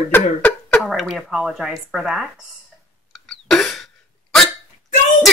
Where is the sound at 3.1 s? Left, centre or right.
Centre.